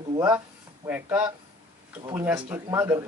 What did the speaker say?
Kedua, mereka punya stigma dan